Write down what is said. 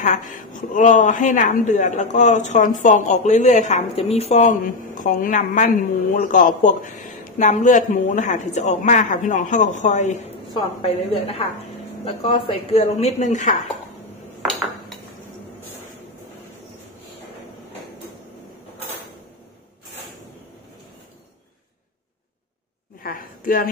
ค่ะรอให้น้ำเดือดแล้วก็ช้อนฟองออกเรื่อยๆค่ะมันจะมีฟองของน้ำมันหมูแล้วก็พวก น้ำเลือดหมูนะคะที่จะออกมาค่ะพี่น้องเขาก็คอยช้อนไปเรื่อยๆนะคะแล้วก็ใส่เกลือลงนิดนึงค่ะ นะคะเกลือ